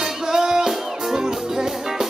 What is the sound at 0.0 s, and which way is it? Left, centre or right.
Music, centre.